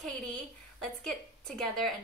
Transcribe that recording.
Katie. Let's get together and